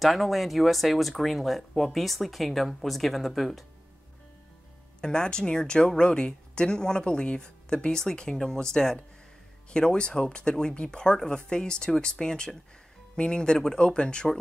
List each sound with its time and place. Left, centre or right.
0.0 s speech: centre
5.0 s speech: centre